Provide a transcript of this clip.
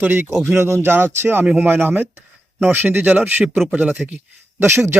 আন্তরিক অভিনন্দন জানাচ্ছি। আমি হুমায়ুন আহমেদ, নরসিংদী জেলার শিবপুর উপজেলা থেকে। দর্শক,